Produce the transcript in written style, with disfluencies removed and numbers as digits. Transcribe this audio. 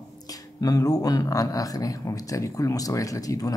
مملوء عن آخره، وبالتالي كل المستويات التي دونه.